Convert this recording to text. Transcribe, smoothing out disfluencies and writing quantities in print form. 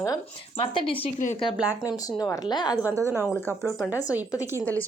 மற்ற டிஸ்ட்ரிக்டில் இருக்கிற பிளாக் நேம்ஸ் இன்னும் வரல. அது வந்ததை நான் உங்களுக்கு அப்லோட் பண்ணுறேன். ஸோ இப்போதைக்கு இந்த லிஸ்ட்.